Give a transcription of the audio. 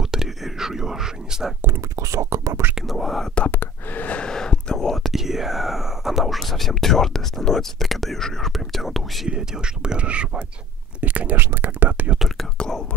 Будто жуешь, не знаю, какой-нибудь кусок бабушкиного тапка. Вот, и она уже совсем твердая становится, ты когда ее жуешь, прям тебе надо усилия делать, чтобы ее разжевать. И, конечно, когда ты ее только клал в